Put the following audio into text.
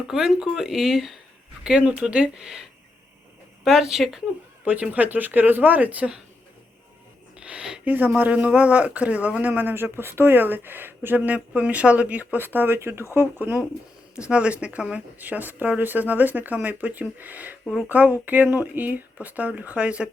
Морквинку і вкину туди перчик, ну, потім хай трошки розвариться. І замаринувала крила. Вони в мене вже постояли, вже б не помішало б їх поставити у духовку. Ну, з налисниками. Зараз справлюся з налисниками і потім в рукав кину і поставлю, хай.